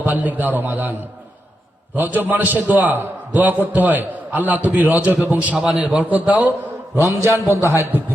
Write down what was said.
বাল্লিগনা রমাদান। রজব মানুষের দোয়া দোয়া করতে হয়, আল্লাহ তুমি রজব এবং শাবানের বরকত দাও, রমজান বন্ধ হায়াত বৃদ্ধি।